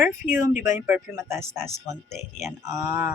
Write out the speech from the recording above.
Perfume, di ba yung perfume mataas-taas konti. Yan, ah.